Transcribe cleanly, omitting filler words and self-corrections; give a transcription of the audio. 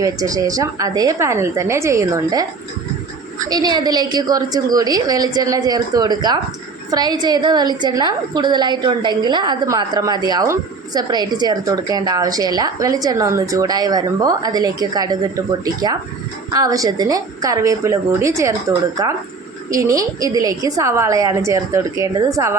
വെച്ച ശേഷം അതേ പാനിൽ തന്നെ ചെയ്യുന്നുണ്ട്. ഇനി അതിലേക്ക് കുറച്ചും കൂടി വെളിച്ചെണ്ണ ചേർത്ത് കൊടുക്കാം. ഫ്രൈ ചെയ്ത വെളിച്ചെണ്ണ കൂടുതലായിട്ടുണ്ടെങ്കിൽ അത് മാത്രം മതിയാവും, സെപ്പറേറ്റ് ചേർത്ത് കൊടുക്കേണ്ട ആവശ്യമില്ല. വെളിച്ചെണ്ണ ഒന്ന് ചൂടായി വരുമ്പോൾ അതിലേക്ക് കടുകിട്ട് പൊട്ടിക്കാം. ആവശ്യത്തിന് കറിവേപ്പില കൂടി ചേർത്ത് കൊടുക്കാം. ഇനി ഇതിലേക്ക് സവാളയാണ് ചേർത്ത് കൊടുക്കേണ്ടത്.